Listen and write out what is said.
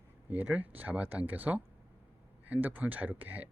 얘를 잡아당겨서 핸드폰을 자유롭게.